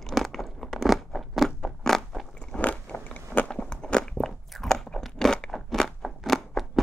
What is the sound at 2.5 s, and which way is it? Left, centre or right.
Biting, left.